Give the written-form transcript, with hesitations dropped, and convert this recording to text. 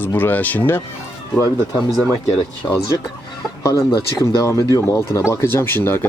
Buraya şimdi. Burayı bir de temizlemek gerek azıcık. Halen daha çıkım devam ediyor mu altına bakacağım şimdi arkadaşlar.